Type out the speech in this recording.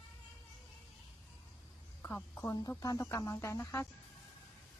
ขอบคุณทุกท่านทุกกำลังใจนะคะ